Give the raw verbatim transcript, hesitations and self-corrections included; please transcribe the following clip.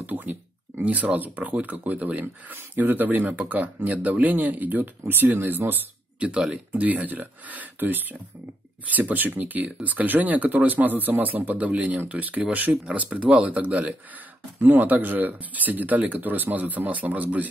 Тухнет не сразу, проходит какое-то время. И вот это время, пока нет давления, идет усиленный износ деталей двигателя. То есть все подшипники скольжения, которые смазываются маслом под давлением, то есть кривошип, распредвал и так далее. Ну а также все детали, которые смазываются маслом разбрызгивания.